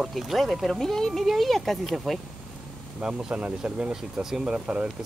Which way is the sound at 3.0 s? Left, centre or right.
Right.